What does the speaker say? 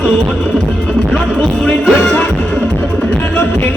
0รถอุสุรินทร์แทรกชั่น และรถเก๋ง